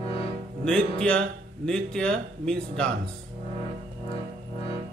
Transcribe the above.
Nritya, Nritya means dance.